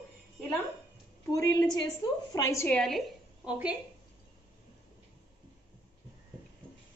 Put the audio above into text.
ఇలా పూరీలను చేస్తూ ఫ్రై చేయాలి. ఓకే.